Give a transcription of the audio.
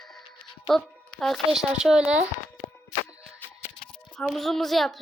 Hop arkadaşlar, şöyle havuzumuzu.